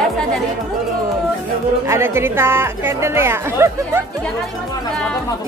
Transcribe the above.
Biasa dari Krukus. Ada cerita keder ya? Iya, 3 kali masuk gang.